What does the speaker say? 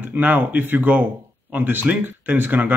Now, if you go on this link, then it's gonna